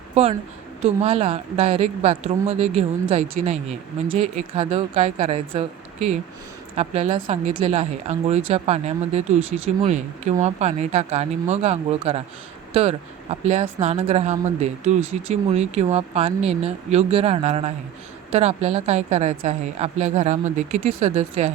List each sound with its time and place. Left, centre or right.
0.1 s a woman's voice: centre